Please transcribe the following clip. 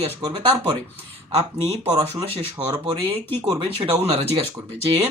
জিজ্ঞাসা করবে। তারপরে আপনি পড়াশোনা শেষ হওয়ার পরে কি করবেন সেটাও ওনারা জিজ্ঞাসা করবে যে।